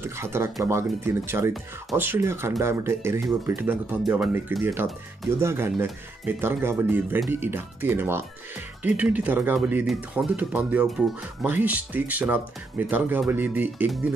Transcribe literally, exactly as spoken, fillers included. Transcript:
හතරක් ලබාගෙන තියෙන චරිත් ඔස්ට්‍රේලියා කණ්ඩායමට එරෙහිව පිටදඟ පන්දු යවන්නෙක් විදිහටත් යොදා ගන්න මේ තරගාවලියේ වැඩි ඉඩක් තියෙනවා. ටී ට්වෙන්ටි තරගාවලියේදීත් හොඳට පන්දු යවපු මහේෂ් තීක්ෂණත් මේ තරගාවලියේදී එක්දින